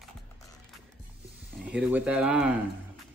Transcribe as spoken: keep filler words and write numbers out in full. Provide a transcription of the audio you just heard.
And hit it with that iron.